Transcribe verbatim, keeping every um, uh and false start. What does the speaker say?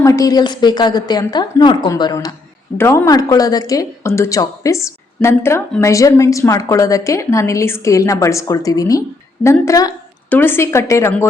Materials ಬೇಕಾಗುತ್ತೆ ಅಂತ ನೋಡ್ಕೊಂಬರೋಣ. ಡ್ರಾ ಮಾಡ್ಕೊಳ್ಳೋದಕ್ಕೆ ಒಂದು ಚಾಕ್ ಪೀಸ್, ನಂತರ ಮೆಷರ್ಮೆಂಟ್ಸ್ ಮಾಡ್ಕೊಳ್ಳೋದಕ್ಕೆ ನಾನಿಲ್ಲಿ ಸ್ಕೇಲ್ನ ಬಳಸ್ಕೊಳ್ತಿದ್ದೀನಿ. ನಂತರ ತುಳಸಿ ಕಟ್ಟೆ ರಂಗೋಲಿ.